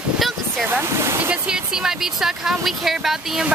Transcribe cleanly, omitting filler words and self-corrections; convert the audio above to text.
Don't disturb them, because here at SeeMyBeach.com we care about the environment.